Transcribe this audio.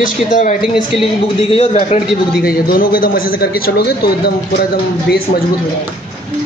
English की तरह writing skill की बुक दी गई है और व्याकरण की बुक दी गई है। दोनों को एकदम अच्छे से करके चलोगे तो एकदम पूरा एकदम बेस मजबूत हो जाएगा।